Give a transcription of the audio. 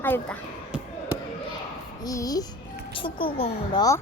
아니다. 이 축구공으로.